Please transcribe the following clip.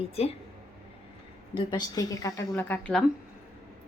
এই যে দুই পাশ থেকে কাটাগুলা কাটলাম।